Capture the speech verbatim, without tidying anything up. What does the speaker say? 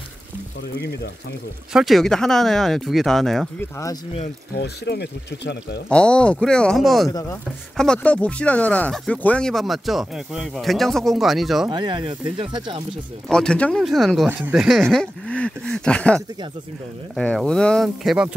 바로 여기입니다. 장소. 설치 여기다 하나 하나요? 아니면 두 개 다 하나요? 두 개 다 하시면 더 실험에 더 좋지 않을까요? 어, 그래요. 한번 한번 떠 봅시다, 저랑. 그 고양이 밥 맞죠? 네, 고양이 밥. 된장 섞은 거 아니죠? 아니 아니요. 된장 살짝 안 붙였어요. 어, 된장 냄새 나는 것 같은데. 자, 치트키 안 썼습니다 오늘. 네, 오늘은 개밥.